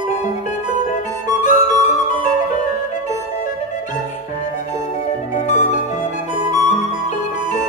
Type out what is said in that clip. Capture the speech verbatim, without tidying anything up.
(no speech)